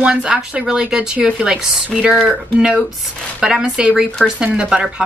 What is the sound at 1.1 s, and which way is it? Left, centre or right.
Speech, right.